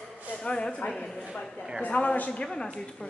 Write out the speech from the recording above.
Oh, yeah, that's a good idea. Because how long has she given us each person?